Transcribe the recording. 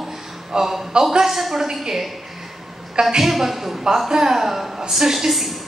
ಅವಕಾಶ ಕೊಡೋದಕ್ಕೆ ಕಥೆ ಬರೆದು ಪಾತ್ರ ಸೃಷ್ಟಿಸಿ.